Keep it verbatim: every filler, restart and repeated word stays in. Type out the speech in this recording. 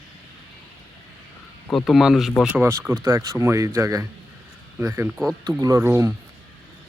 কত মানুষ বসবাস করতো এক সময় এই জায়গায়। দেখেন কতগুলো রুম।